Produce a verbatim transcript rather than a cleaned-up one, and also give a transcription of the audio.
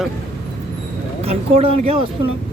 కనుక్కోవడానికే వస్తున్నాం.